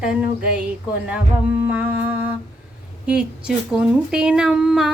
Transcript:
గై కొనవమ్మా. ఇచ్చుకుంటినమ్మా.